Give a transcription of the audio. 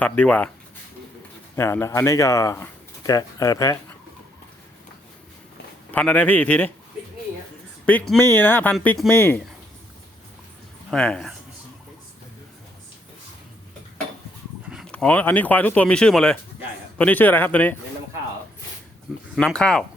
สัตว์ดีกว่า เนี่ยนะอันนี้ก็แกะแพะ พันธุ์อะไรพี่อีกทีนี้ ปิกมี่นะฮะพันธุ์ปิกมี่ แหม อ๋ออันนี้ควายทุกตัวมีชื่อหมดเลย ได้ครับ ตัวนี้ชื่ออะไรครับตัวนี้ เน้นน้ำข้าวครับ น้ำข้าว